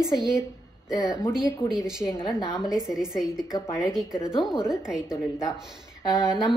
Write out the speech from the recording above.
செய்ய முடியக்கூடிய விஷயங்களை நாமளே சரி செய்துக்க பழகிக்கிறதும் ஒரு கைத்தொழில் தான். நம்ம.